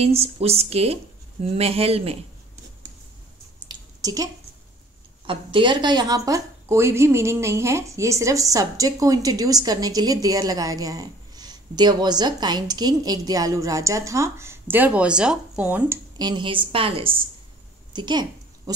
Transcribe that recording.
Means उसके महल में, ठीक है। अब देयर का यहाँ पर कोई भी मीनिंग नहीं है, ये सिर्फ सब्जेक्ट को इंट्रोड्यूस करने के लिए देयर लगाया गया है। There was a kind king, एक दयालु राजा था। There was a pond in his palace, ठीक है।